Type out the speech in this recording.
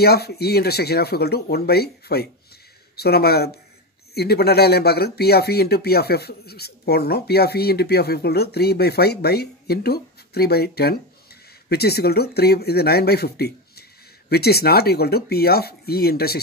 Of E intersection F equal to 1 by 5. So நம்ம இண்டிபெண்டாக இல்லைன்னு பார்க்குறது P of E into P of F போடணும். P of E into P of equal to 3 by 5 by into 3 by 10, which is equal to 3, இது 9 by 50, which is not equal to P of E intersection.